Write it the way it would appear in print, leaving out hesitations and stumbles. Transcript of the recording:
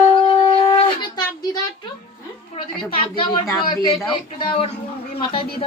তাপ দিয়ে দাও একটু, প্রদীপের তাপ দাও, ওর পেটে একটু দাও, ওর মাথায় দিয়ে দাও।